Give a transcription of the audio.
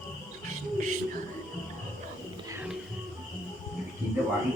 Krishna Krishna. కింద water.